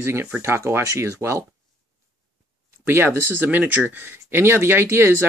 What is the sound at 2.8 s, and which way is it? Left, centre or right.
Speech, right.